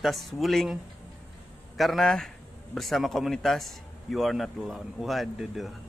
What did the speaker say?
Wuling, karena bersama komunitas you are not alone. Waduh.